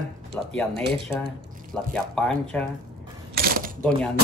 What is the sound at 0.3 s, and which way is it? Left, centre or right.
Speech, centre.